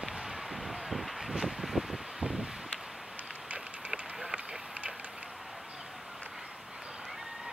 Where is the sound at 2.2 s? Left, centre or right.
Centre.